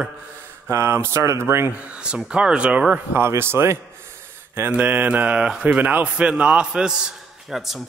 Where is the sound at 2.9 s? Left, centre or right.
Right.